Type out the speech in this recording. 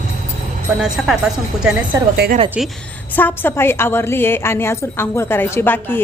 पण सकाळपासून पूजाने सर्व काही घराची साफसफाई आवरली आहे आणि अजून आंघोळ करायची बाकी.